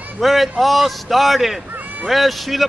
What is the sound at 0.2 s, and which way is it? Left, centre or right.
A man's voice, centre.